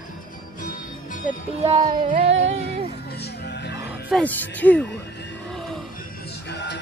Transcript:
Yippee-yi-yay. Fez 2.